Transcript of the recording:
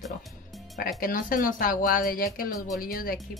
Para que no se nos aguade, ya que los bolillos de aquí